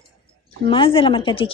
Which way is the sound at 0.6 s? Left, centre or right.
Centre.